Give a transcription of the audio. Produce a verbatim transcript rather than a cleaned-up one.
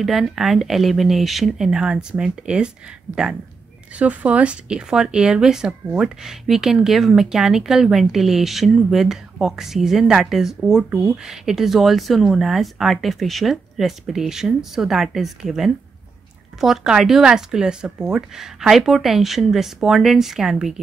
Done and elimination enhancement is done. So first, for airway support, we can give mechanical ventilation with oxygen, that is O two. It is also known as artificial respiration, so that is given. For cardiovascular support, hypotension respondents can be given.